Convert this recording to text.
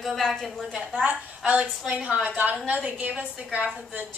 Go back and look at that. I'll explain how I got them though. They gave us the graph of the